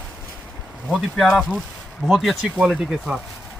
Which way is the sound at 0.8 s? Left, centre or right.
Centre.